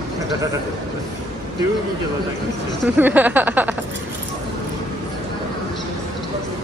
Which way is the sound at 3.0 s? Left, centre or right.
Centre.